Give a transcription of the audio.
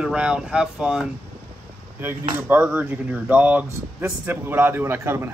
Around, have fun. You know, you can do your burgers, you can do your dogs. This is typically what I do when I cut them in